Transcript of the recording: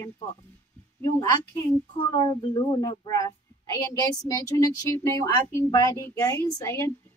Ayan po. Yung aking color blue na bra. Ayan guys, medyo nag-shape na yung aking body guys. Ayan.